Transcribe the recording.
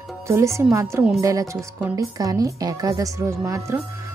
తులసి మాత్రం ఉండేలా చూసుకోండి. కానీ ఏకాదశి రోజు మాత్రం